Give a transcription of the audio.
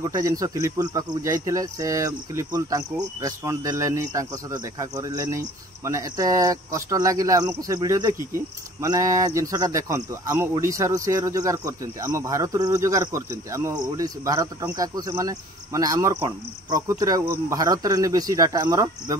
ଗୋଟେ ଜିନିଷ, କିଲିପୁଲ ପାଖକୁ ଯାଇଥିଲେ, ସେ କିଲିପୁଲ ତାଙ୍କୁ ରେସ୍ପଣ୍ଡ ଦେଲେନି, ତାଙ୍କ ସହିତ ଦେଖା କରିଲେନି। ମାନେ ଏତେ କଷ୍ଟ ଲାଗିଲା ଆମକୁ ସେ ଭିଡ଼ିଓ ଦେଖିକି। ମାନେ ଜିନିଷଟା ଦେଖନ୍ତୁ, ଆମ ଓଡ଼ିଶାରୁ ସେ ରୋଜଗାର କରୁଛନ୍ତି, ଆମ ଭାରତରୁ ରୋଜଗାର କରୁଛନ୍ତି, ଆମ ଓଡ଼ିଶା ଭାରତ ଟଙ୍କାକୁ ସେମାନେ ମାନେ ଆମର କ'ଣ ପ୍ରକୃତରେ ଭାରତରେ ବେଶୀ ଡାଟା ଆମର।